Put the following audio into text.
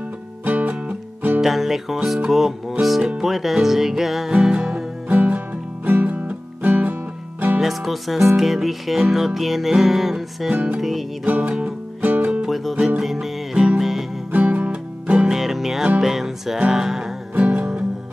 Tan lejos como se pueda llegar. Las cosas que dije no tienen sentido. No puedo detenerme, ponerme a pensar.